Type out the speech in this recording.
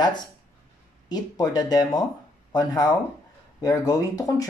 That's it for the demo on how we are going to control.